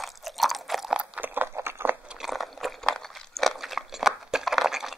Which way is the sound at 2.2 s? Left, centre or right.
Centre.